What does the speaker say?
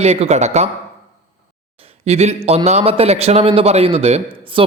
കടക്കാം. ഇതിൽ ഒന്നാമത്തെ ലക്ഷണമെന്ന് പറയുന്നത്.